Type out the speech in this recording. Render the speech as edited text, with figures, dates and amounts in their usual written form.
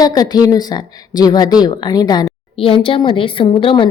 त्या कथेनुसार जेव्हा देव आणि दानव यांच्यामध्ये समुद्र